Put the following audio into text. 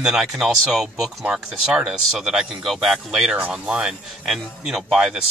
And then I can also bookmark this artist so that I can go back later online and, you know, buy this.